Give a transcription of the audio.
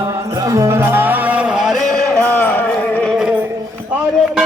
Ram Ram Hare Hare. Hare.